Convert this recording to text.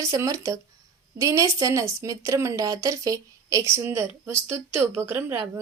समर्थक दिनेश सनस मित्र मंडळातर्फे एक सुंदर व स्तुत्य उपक्रम राबवण्यात.